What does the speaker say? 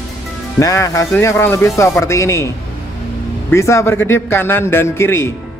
Nah, hasilnya kurang lebih seperti ini. Bisa berkedip kanan dan kiri.